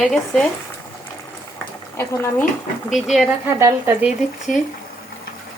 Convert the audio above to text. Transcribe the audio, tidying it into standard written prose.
গেছে। এখন আমি ভিজিয়ে রাখা ডালটা দিয়ে দিচ্ছি।